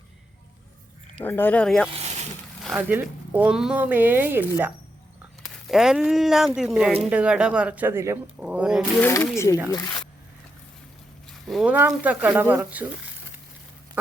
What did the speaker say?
കണ്ടാലറിയാം, അതിൽ ഒന്നുമേ ഇല്ല. എല്ലാം തിന്നു. രണ്ട് കട പറിച്ചതിലും ഒന്നുമില്ല. മൂന്നാമത്തെ കട പറിച്ചു.